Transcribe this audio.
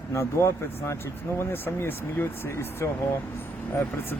На допит, значить, ну вони самі сміються із цього прецеденту.